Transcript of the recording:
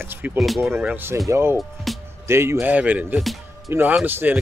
People are going around saying, yo, there you have it. And this, you know, I understand.